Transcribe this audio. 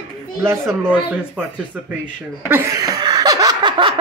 Bless him, Lord, for his participation.